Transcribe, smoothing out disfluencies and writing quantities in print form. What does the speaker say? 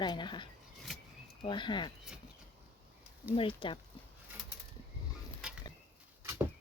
ได้นะคะ เพราะว่าฮาก บ่ได้จับ